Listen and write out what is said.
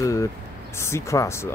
是 C Class。